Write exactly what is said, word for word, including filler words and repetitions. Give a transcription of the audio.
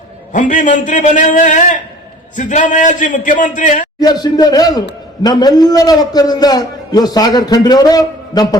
हम भी मंत्री बने हुए हैं, सिद्धरामैया जी मुख्यमंत्री हैं। ಆರ್ ಶಿಂದೆ ಅವ್ರು ಹೇಳಿದ್ರು, ನಮ್ಮೆಲ್ಲರ ಒಕ್ಕರದಿಂದ ಇವತ್ತು ಸಾಗರ್ ಖಂಡ್ರೆ ಅವರು ನಮ್ಮ.